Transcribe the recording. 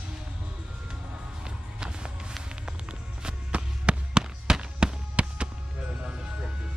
Rather nondescript.